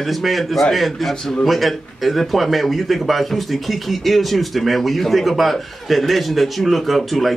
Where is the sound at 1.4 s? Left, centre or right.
Centre.